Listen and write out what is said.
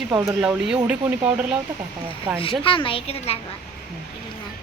Powder लावली. एवढी कोणी पावडर लावतं का प्रांजल? थांबा, इकडे दाखवा, इकडे दाखवा.